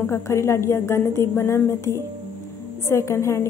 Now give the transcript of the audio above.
මොකක් හරි ලඩියක් ගන්න තිබ්බනම් ඇති. Second hand.